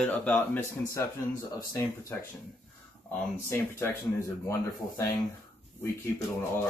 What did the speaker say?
About misconceptions of stain protection. Stain protection is a wonderful thing. We keep it on all